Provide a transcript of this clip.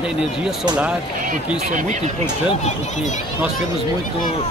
Da energia solar, porque isso é muito importante, porque nós temos muito